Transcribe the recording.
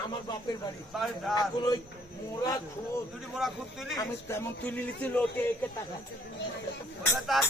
আমার বাপের বাড়ি। এখন ওই মোড়া খুদ দুটি মোড়া খুদ তুলি। আমি তেমন তুলি লিছি লোটে একে টাকা। ওটা।